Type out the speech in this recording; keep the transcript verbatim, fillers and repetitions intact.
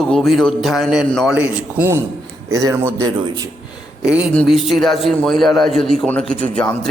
গভীর অধ্যয়নের নলেজ, গুণ এদের মধ্যে রয়েছে। এই বৃশ্চিক রাশির মহিলারা যদি কোনো কিছু জানতে